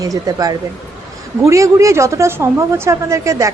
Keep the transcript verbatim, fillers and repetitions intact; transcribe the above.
যেতে পারবেন। ঘুরিয়ে ঘুরিয়ে যতটা সম্ভব হচ্ছে আপনাদেরকে।